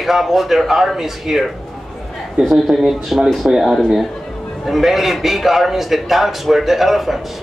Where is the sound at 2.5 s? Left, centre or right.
Centre.